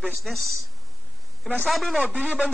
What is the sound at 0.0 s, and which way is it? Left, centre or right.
Speech, centre.